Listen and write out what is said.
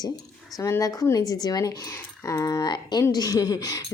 সোমেনদা খুব নেচেছে, মানে এন্ট্রি।